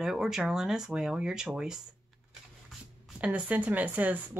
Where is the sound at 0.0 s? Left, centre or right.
Centre.